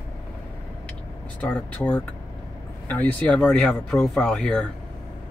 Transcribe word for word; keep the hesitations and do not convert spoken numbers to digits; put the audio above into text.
Startup torque. Now you see I've already have a profile here.